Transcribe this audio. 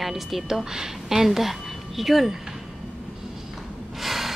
Alis dito. And, yun.